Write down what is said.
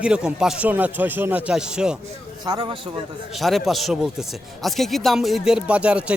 কিরকম, 500 না 600 না 400? 550 বলতেছে। 550 বলতেছে। আজকে কি দাম ঈদের বাজার?